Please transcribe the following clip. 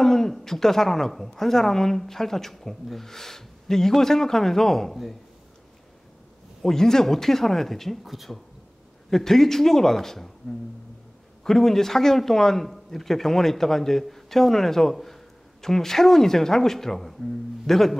사람은 죽다 살아나고 한 사람은 살다 죽고. 네. 근데 이걸 생각하면서 네. 인생 어떻게 살아야 되지? 그렇죠. 되게 충격을 받았어요. 그리고 이제 4개월 동안 이렇게 병원에 있다가 이제 퇴원을 해서 정말 새로운 인생을 살고 싶더라고요. 내가.